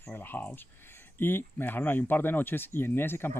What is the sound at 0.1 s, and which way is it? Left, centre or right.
Speech, left.